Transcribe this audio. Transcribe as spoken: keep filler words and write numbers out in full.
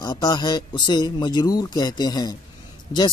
आता है उसे मजरूर कहते हैं। जैसे।